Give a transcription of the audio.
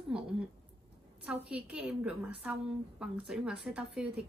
Mụn. Sau khi các em rửa mặt xong bằng sữa rửa mặt Cetaphil thì.